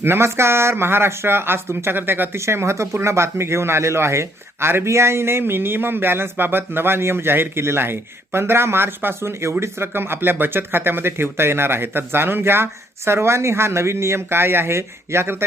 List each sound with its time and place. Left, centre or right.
0.0 s speech: right
2.4 s speech: right